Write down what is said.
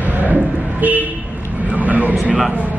Kita makan dulu, bismillah.